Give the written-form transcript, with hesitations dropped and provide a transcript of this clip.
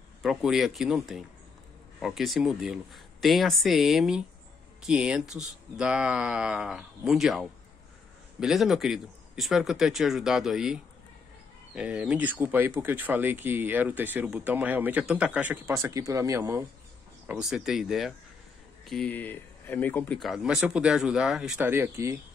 Procurei aqui, não tem. Ok, esse modelo. Tem a CM500 da Mundial. Beleza, meu querido? Espero que eu tenha te ajudado aí. Me desculpa aí porque eu te falei que era o terceiro botão, mas realmente é tanta caixa que passa aqui pela minha mão, para você ter ideia, que é meio complicado. Mas se eu puder ajudar, estarei aqui.